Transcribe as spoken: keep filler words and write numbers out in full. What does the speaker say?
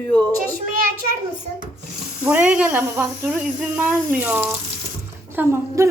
Çeşmeyi açar mısın? Buraya gel ama bak Duru izin vermiyor. Tamam dur.